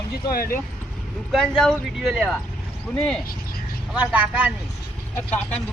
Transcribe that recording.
સમજી તો હેડ્યો. દુકાન જાઉં વિડીયો લેવા. કોને? અમારા કાકાની. એ કાકાની.